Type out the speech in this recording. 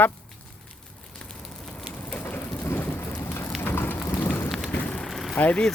ครับ ใครที่